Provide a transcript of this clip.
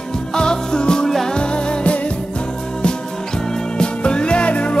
All through life, a letter.